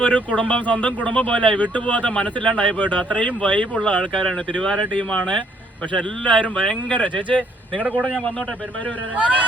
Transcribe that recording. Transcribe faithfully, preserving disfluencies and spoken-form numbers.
ഒരു കുടുംബം, സ്വന്തം കുടുംബം പോലെ വിട്ടുപോകാത്ത മനസ്സില്ലാണ്ടായി പോയിട്ട് അത്രയും വൈബുള്ള ആൾക്കാരാണ്. തിരുവാര ടീമാണ്. പക്ഷെ എല്ലാവരും ഭയങ്കര. ചേച്ചി, നിങ്ങളുടെ കൂടെ ഞാൻ വന്നോട്ടെ പെരുമ്പാവൂർ വരെ?